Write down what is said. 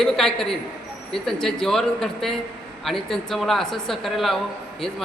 बी काय करीन ते त्यांच्या जीवावरच घडते आणि त्यांचं मला असंच सहकार्य लावं हेच.